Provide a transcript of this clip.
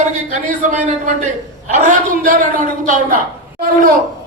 కనీసమైనటువంటి అర్హత ఉందా అని అడుగుతా ఉన్నా. వాళ్ళు.